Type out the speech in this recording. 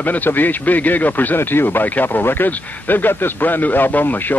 Minutes of the HB Gig are presented to you by Capitol Records. They've got this brand new album, a show.